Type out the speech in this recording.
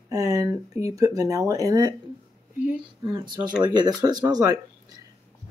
And you put vanilla in it. Mm-hmm. It smells really good. That's what it smells like.